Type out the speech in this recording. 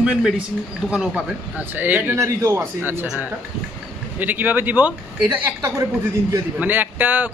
Human medicine দোকানেও পাবেন। আচ্ছা, ভেটেরিনারিতেও আছে এই ওষুধটা। এটা কিভাবে দিব? এটা একটা করে প্রতিদিন দিয়ে দিবেন। মানে একটা।